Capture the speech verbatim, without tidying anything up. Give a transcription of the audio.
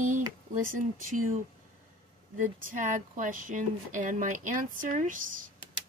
Listen to the tag questions and my answers.